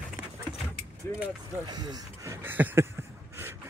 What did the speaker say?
Do not start me.